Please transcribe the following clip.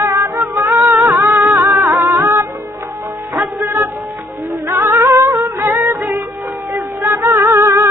अरमान, हजरत नाम भी इस तरह।